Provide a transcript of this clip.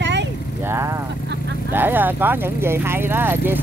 Dạ. Để có những gì hay đó chia.